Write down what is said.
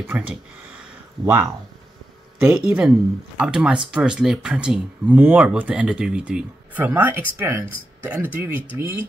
Printing. Wow. They even optimized first layer printing more with the Ender 3 V3. From my experience, the Ender 3 V3